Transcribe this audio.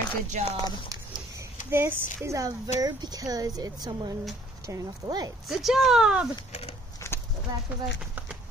Good job. This is a verb because it's someone turning off the lights. Good job. Go back, go back.